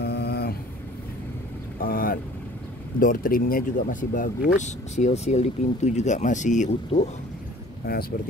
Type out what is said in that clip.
Door trimnya juga masih bagus, seal-seal di pintu juga masih utuh. Nah, seperti